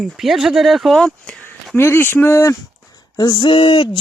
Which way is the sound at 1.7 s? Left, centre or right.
Left.